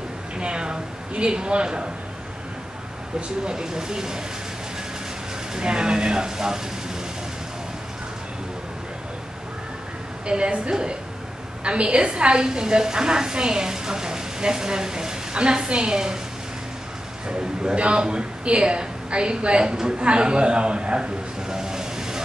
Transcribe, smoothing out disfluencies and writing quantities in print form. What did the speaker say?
Now, you didn't want to go, but you went because he went. Now, And I stopped him from doing something wrong, and he will regret later. And that's good. I mean, it's how you conduct. I'm not saying, okay, that's another thing. I'm not saying So are you glad that you went? Yeah. Are you glad? Afterwards? I'm How do you? glad I went afterwards because I know that.